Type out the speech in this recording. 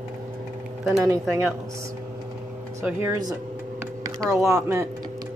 than anything else. So here's her allotment.